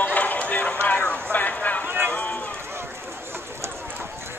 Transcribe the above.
She said, a matter of fact, I know.